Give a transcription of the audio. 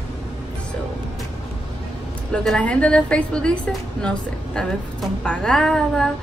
So, lo que la gente de Facebook dice, no sé, tal vez son pagadas.